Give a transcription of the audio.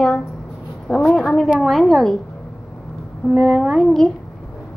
Mama ambil yang lain kali. Ambil yang lain, Gi.